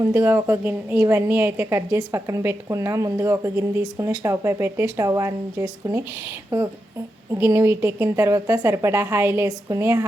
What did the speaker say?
ముందుగా ఒక గిన్నె ఇవన్నీ అయితే కట్ చేసి పక్కన పెట్టుకున్నా. ముందుగా ఒక గిన్నె తీసుకుని స్టవ్ పై పెట్టి స్టవ్ ఆన్ చేసుకుని గిన్నె వీటెక్కిన తర్వాత సరిపడా ఆయిల్ వేసుకుని.